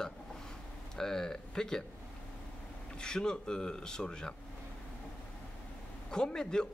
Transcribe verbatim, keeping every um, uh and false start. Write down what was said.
Ee, peki şunu e, soracağım. Komedi.